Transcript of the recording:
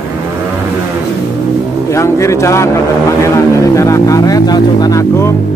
Yang kiri jalan kalau dari Pangeran, dari daerah Karet, Jalan Sultan Agung.